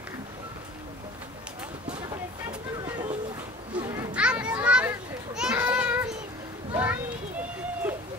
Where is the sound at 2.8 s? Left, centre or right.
Centre.